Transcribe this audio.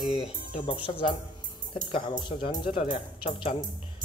Thì được bọc sắt rắn, tất cả bọc sắt rắn rất là đẹp, chắc chắn.